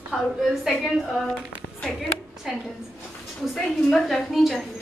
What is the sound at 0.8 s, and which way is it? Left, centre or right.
Speech, centre.